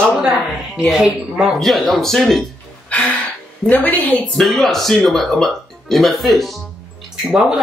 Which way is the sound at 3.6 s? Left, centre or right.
Left.